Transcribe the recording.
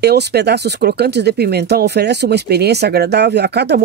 E os pedaços crocantes de pimentão oferecem uma experiência agradável a cada